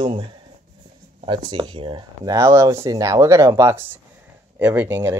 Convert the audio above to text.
Let's see here. Now let me see. Now we're gonna unbox everything.